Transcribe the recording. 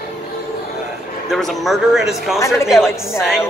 There was a murder at his concert, and he like sang.